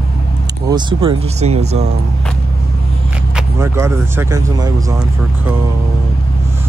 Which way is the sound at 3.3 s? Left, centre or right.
Centre.